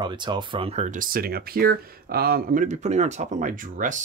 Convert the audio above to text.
Probably tell from her just sitting up here. I'm going to be putting her on top of my dresser.